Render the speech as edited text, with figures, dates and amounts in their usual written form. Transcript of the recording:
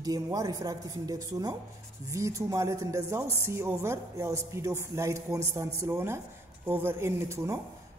Medium one refractive index ኡ ነው። V2 ማለት እንደዛው c over ያው speed of light constant ስለሆነ over n2 ነው።